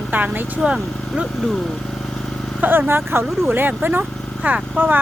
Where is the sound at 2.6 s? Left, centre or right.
Right.